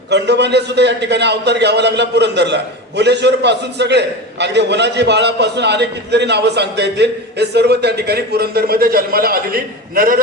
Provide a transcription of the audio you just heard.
खंडोबाने सुद्धा या ठिकाणी अवतार घ्यावा लागला पुरंदरला. भुलेश्वर पासून सगळे अगदी होनाजी बाळापासून अनेक कितीतरी नावं सांगता येतील, हे सर्व त्या ठिकाणी पुरंदरमध्ये जन्माला आलेली नर.